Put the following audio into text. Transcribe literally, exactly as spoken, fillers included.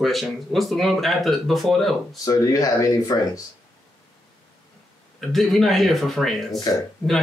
Questions. What's the one after before those? So do you have any friends? We're not here for friends. Okay. We're not.